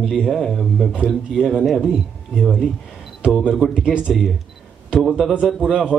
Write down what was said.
ली है, मैं फिल्म की है मैंने अभी ये वाली, तो मेरे को टिकट्स चाहिए। तो बोलता था सर पूरा हॉल।